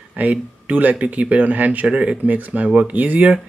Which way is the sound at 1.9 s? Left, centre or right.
Right.